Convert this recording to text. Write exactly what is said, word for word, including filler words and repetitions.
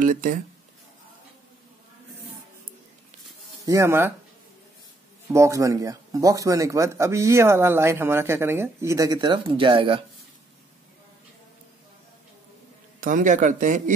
लेते हैं। ये हमारा बॉक्स बन गया। बॉक्स बनने के बाद अब ये वाला लाइन हमारा क्या करेंगे, इधर की तरफ जाएगा। तो हम क्या करते हैं,